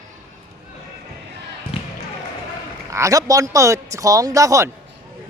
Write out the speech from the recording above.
ครับบอลเปิดของดาคอน